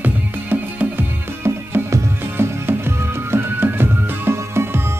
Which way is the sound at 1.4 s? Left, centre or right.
Right.